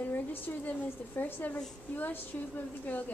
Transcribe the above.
And registered them as the first ever U.S. troop of the Girl.